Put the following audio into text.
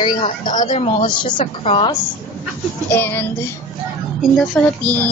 Very hot. The other mall is just across, and in the Philippines.